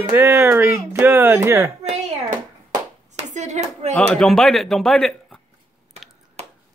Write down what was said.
Very good. Here. Prayer. She said her prayer. Don't bite it. Don't bite it.